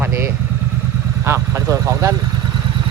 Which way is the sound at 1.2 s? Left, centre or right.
Right.